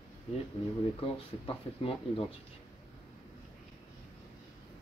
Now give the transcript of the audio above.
Et au niveau des corps, c'est parfaitement identique.